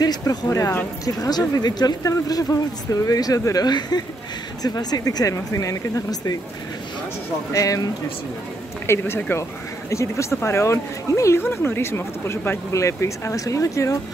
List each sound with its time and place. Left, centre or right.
0.0 s speech: left
7.5 s speech: left
8.8 s speech: left